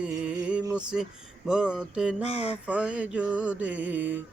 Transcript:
মুসিবত না পায় যদি।